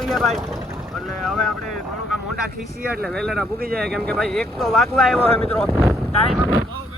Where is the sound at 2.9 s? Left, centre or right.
Centre.